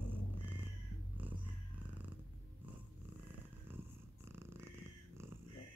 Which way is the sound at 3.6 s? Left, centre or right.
Centre.